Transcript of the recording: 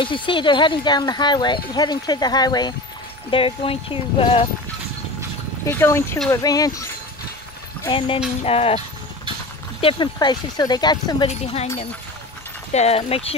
As you see, they're heading down the highway, heading to the highway. They're going to be going to a ranch and then different places. So they got somebody behind them to make sure.